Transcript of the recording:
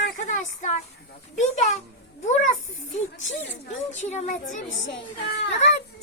Arkadaşlar, bir de burası 8000 kilometre bir şey. Ya da.